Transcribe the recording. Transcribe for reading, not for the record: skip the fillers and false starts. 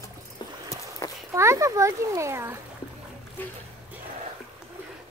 Why is a bird in there?